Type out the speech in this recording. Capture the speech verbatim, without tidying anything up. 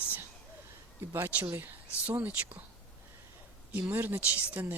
І бачили сонечко і мирне чисте небо.